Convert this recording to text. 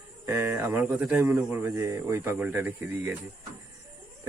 আমার কথাটাই মনে পড়বে যে ওই পাগলটা রেখে দিয়ে গেছে।